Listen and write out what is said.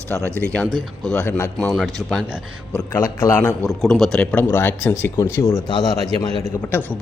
Star Rajinikanth, பொதுவாக நக்மாவும் நடிச்சிருப்பாங்க. ஒரு கலக்கலான ஒரு குடும்ப திரைப்படம், ஒரு ஆக்ஷன் சீக்வன்சி, ஒரு தாதா ராஜ்யமாக எடுக்கப்பட்ட சூப்பர்.